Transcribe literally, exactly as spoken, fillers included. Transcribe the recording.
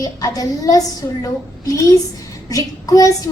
ಅದೆಲ್ಲ ಸುಳ್ಳು. Please request.